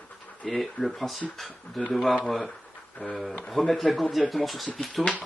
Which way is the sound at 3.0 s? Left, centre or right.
Left.